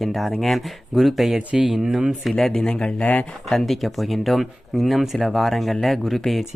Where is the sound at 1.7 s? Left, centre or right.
Centre.